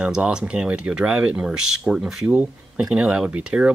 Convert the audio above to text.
Sounds awesome. Can't wait to go drive it, and we're squirting fuel. You know, that would be terrible.